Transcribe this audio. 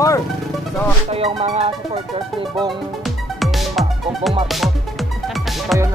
So ito yung mga supporters ni Bongbong Marcos. Ito yung